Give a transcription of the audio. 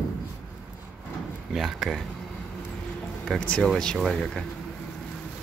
Мягкая, как тело человека.